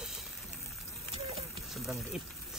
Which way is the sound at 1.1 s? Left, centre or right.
Centre.